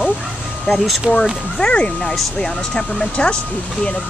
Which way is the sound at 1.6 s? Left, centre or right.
Left.